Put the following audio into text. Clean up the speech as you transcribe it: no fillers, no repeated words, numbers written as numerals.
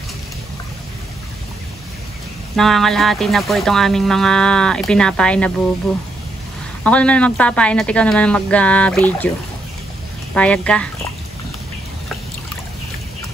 Nangangalahati na po itong aming mga ipinapain na bubo. Ako naman magpapain at ikaw naman mag-video. Payag ka.